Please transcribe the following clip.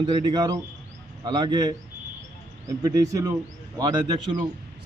రెడ్డి గారు, అలాగే ఎంపీటీసీలు, వార్డు అధ్యక్షులు.